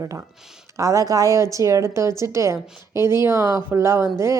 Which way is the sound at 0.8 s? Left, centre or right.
Right.